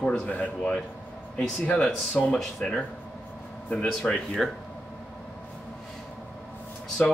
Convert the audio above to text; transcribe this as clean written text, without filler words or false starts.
Quarters of a head wide. And you see how that's so much thinner than this right here? So